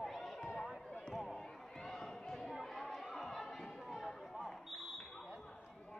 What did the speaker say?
Drive the ball. Because you know why? She has control over the ball. Yes.